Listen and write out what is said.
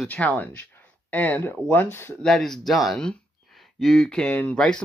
The challenge. And once that is done, you can race.